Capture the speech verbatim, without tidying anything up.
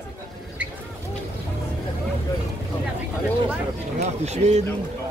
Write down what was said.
Danach die Schweden.